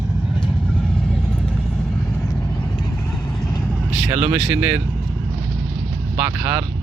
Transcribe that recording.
Shallow মেশিনের পাখার।